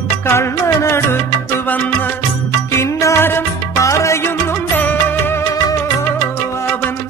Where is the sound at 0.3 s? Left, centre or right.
Left.